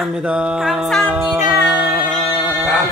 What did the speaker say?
감사합니다. 감사합니다.